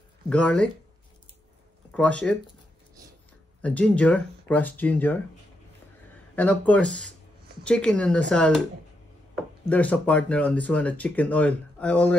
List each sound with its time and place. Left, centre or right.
0.3 s speech: centre
1.9 s speech: centre
3.6 s speech: centre
6.3 s speech: centre
9.7 s speech: centre